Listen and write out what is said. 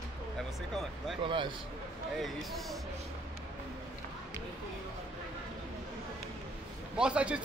É você, Cauã? Vai? Colagem. É isso. Mostra a.